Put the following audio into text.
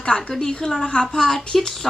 อากาศก็ดีขึ้นแล้วนะคะพระอาทิตย์